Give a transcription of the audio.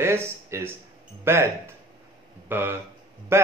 This is bed. B, bed.